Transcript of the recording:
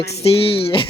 กซี่